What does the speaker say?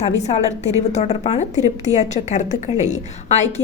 தவிசாளர் தெரிவு தொடர்பான திருப்தியற்ற கருத்துக்களை ஐக்கிய